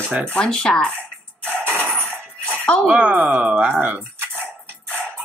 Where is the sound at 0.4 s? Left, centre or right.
Centre.